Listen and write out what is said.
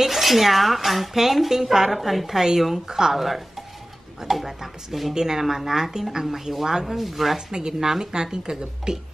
Mix niya ang painting para pantay yung color. O, diba? Tapos gamitin na naman natin ang mahiwagang brush na ginamit natin kagabi.